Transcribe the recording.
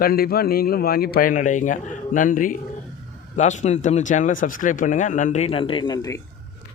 கண்டிப்பாக நீங்களும் வாங்கி பயனடையுங்க. நன்றி. லாஸ்ட் மினிட் தமிழ் சேனலை சப்ஸ்கிரைப் பண்ணுங்கள். நன்றி, நன்றி, நன்றி.